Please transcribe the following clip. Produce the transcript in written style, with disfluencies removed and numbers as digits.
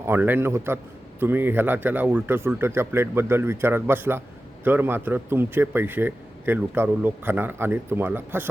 Online होतात. तुम्ही ह्याला त्याला उलटं सुलटं त्या प्लेटबद्दल विचारत बसला तर मात्र तुमचे पैसे ते लुटारू लोक खाणार आणि तुम्हाला.